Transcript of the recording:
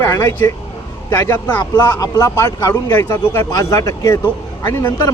आणायचे, त्याच्यातनं आपला आपला पार्ट काढून घ्यायचा, जो काय 5-10% येतो आणि नंतर.